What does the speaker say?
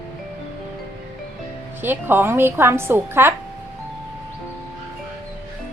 เช็คของมีความสุขครับ